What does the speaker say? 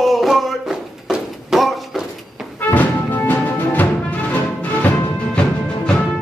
Forward, march.